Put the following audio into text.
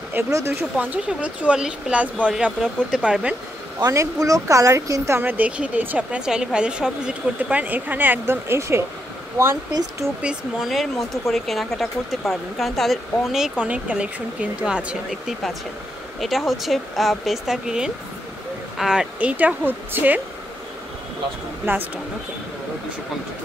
এগুলো 250, এগুলো 44 প্লাস বডির আপনারা করতে পারবেন। অনেকগুলো কালার কিন্তু আমরা দেখিয়ে দিয়েছি, আপনারা চাইলে ভাইদের সব ভিজিট করতে পারেন। এখানে একদম এসে one piece two piece মনের মতো করে কেনাকাটা করতে পারবেন, কারণ তাদের অনেক অনেক কালেকশন কিন্তু আছে, দেখতেই পাচ্ছেন। এটা হচ্ছে পেস্তা গ্রিন, আর এইটা হচ্ছে লাস্ট ওয়ান। ওকে। 250।